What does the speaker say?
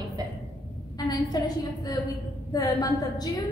25th. And then finishing up the month of June,